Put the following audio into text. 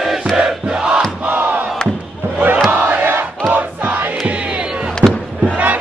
تيشيرت أحمر ورايح بورسعيد.